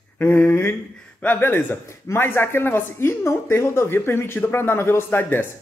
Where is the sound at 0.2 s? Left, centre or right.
Left.